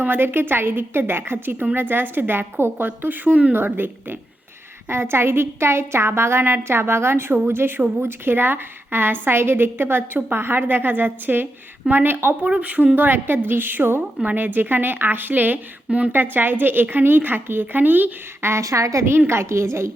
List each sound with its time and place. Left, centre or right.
0.0 s a woman's voice: right
2.8 s a woman's voice: right
4.9 s a woman's voice: right
12.5 s speech: right
13.0 s a woman's voice: right
15.9 s a woman's voice: right
16.1 s speech: right
18.4 s a woman's voice: right
19.3 s a woman's voice: right